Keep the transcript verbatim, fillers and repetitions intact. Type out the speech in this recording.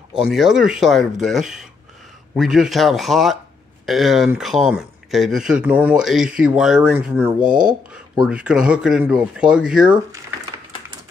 On the other side of this, we just have hot and common. Okay, this is normal A C wiring from your wall. We're just gonna hook it into a plug here.